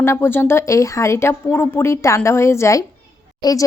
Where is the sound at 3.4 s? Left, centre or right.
Left.